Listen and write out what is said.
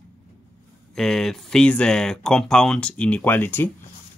this compound inequality.